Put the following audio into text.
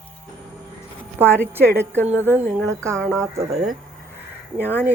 പറിച്ചെടുക്കുന്നത് നിങ്ങൾ കാണാത്തത്. ഞാൻ.